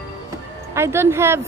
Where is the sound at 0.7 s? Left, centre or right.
Centre.